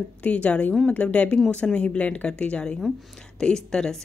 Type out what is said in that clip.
करती जा रही हूँ, मतलब डैबिंग मोशन में ही ब्लेंड करती जा रही हूँ। तो इस तरह से।